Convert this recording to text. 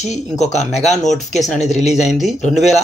ఇంకొక mega notification అనేది release అయింది. రెండు వేల